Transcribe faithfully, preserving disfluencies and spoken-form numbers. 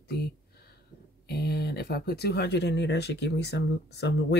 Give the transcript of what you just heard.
And if I put two hundred in there, that should give me some, some